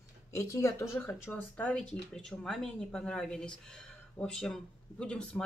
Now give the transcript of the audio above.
Эти я тоже хочу оставить, и причем маме они понравились. В общем, будем смотреть.